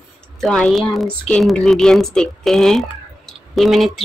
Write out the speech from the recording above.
तो आइए हम इसके इंग्रेडिएंट्स देखते हैं। ये मैंने।